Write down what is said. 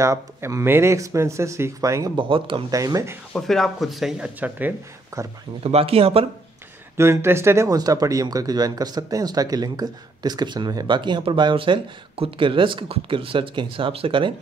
आप मेरे एक्सपीरियंस से सीख पाएंगे बहुत कम टाइम में, और फिर आप खुद से ही अच्छा ट्रेड कर पाएंगे। तो बाकी यहाँ पर जो इंटरेस्टेड है वो इंस्टा पर डीएम करके ज्वाइन कर सकते हैं, इंस्टा के लिंक डिस्क्रिप्शन में है। बाकी यहाँ पर बाय और सेल खुद के रिस्क खुद के रिसर्च के हिसाब से करें।